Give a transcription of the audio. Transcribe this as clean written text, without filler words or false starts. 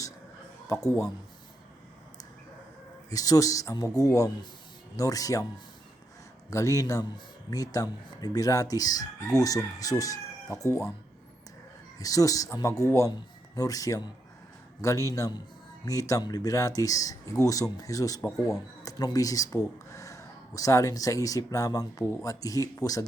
Pakuam. Jesus Amuguam Norsiam Galinam Mitam Liberatis Igusum Jesus Pakuam. Jesus Amaguam Norsiam Galinam Mitam Liberatis Igusum Jesus Pakuam. Tatlong bisis po. Usalin sa isip lamang po at ihi po sa